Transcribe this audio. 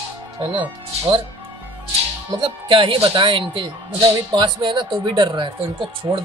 है ना। और मतलब क्या ही बताएं इनके, मतलब अभी पास में है ना तो भी डर रहा है, तो इनको छोड़।